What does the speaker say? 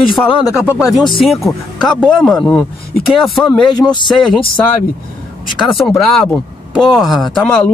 Falando, daqui a pouco vai vir uns 5. Acabou, mano. E quem é fã mesmo, eu sei, a gente sabe. Os caras são brabos. Porra, tá maluco.